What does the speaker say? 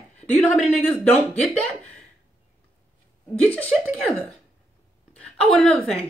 Do you know how many niggas don't get that? Get your shit together. Oh, and another thing.